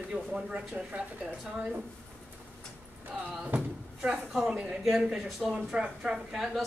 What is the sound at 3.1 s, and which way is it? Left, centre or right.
Speech, centre.